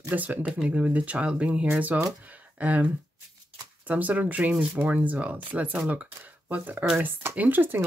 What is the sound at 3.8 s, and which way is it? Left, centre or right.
Speech, centre.